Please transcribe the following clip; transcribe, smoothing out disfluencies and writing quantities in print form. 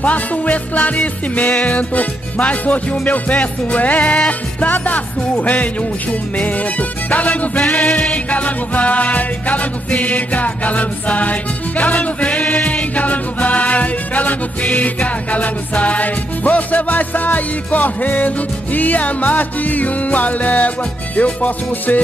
Faço um esclarecimento, mas hoje o meu verso é pra dar surra em um jumento. Calango vem, calango vai, calango fica, calango sai. Calango vem, calango vai, calango fica, calango sai. Você vai sair correndo e é mais de uma légua. Eu posso ser.